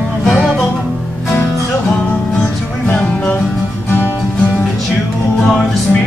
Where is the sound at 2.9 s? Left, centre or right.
Left.